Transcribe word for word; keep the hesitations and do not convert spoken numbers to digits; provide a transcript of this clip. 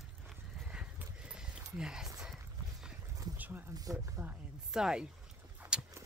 Yes, I'll try and book that in. So.